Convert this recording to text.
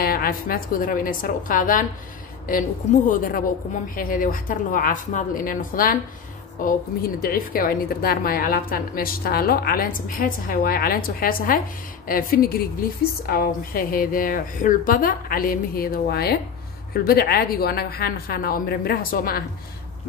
Caafimaadkooda raba inay sare u qaadaan, ukumahooda rabo ukumo maxay ahayd waxtar lahoo caafimaad leh inay noqdaan, oo ukumihiina daciifka waa inay dardaarmaya. Alaabtan meesha taalo, caleenta maxay tahay waaye? Caleenta waxay tahay fenugreek leaves oo maxay ahayd xulbada caleemaheeda waaye. Xulbada caadiga oo annaga waxaa naqaanaa oo miro miraha soo ma aha.